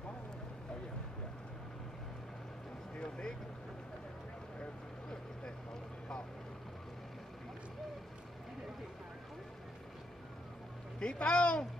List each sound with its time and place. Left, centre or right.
3.0 s vehicle: centre
11.0 s speech: left